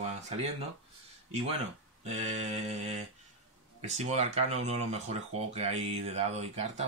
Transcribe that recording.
Van saliendo. Y bueno, el Símbolo Arcano es uno de los mejores juegos que hay de dados y cartas.